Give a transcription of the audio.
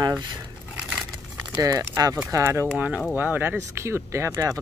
Have the avocado one. Oh wow, that is cute. They have the